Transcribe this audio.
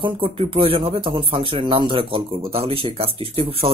কোডটির প্রয়োজন হবে তখন ফাংশনের নাম ধরে কল করব, তাহলে সেই কাজটি খুব সহজ।